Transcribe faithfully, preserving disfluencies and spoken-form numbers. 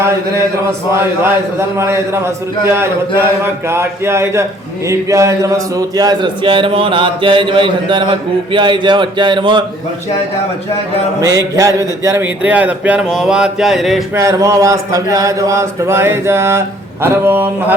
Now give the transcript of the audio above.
యుధనే నమః స్వాయుధాయ సుధన్మనే నమః శృత్యాయ వత్యాయ నమః కాట్యాయ చ నీప్యాయ చ నమః సూత్యాయ సృస్యాయ నమో నాద్యాయ చ వైషంతాయ నమః కూప్యాయ చ వట్యాయ నమో వర్షాయ చ వర్షాయ చ మేఘ్యాయ చ విద్యాయ నమః ఈద్రియాయ తప్యాయ నమో వాత్యాయ రేష్మ్యాయ నమో వాస్తవ్యాయ చ వాస్తవాయ చ హర ఓం హర.